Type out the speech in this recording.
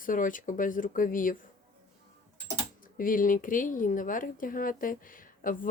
Сорочка без рукавів. Вільний крій, її наверх вдягати. В